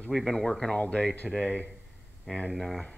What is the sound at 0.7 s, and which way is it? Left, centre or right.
Speech, left.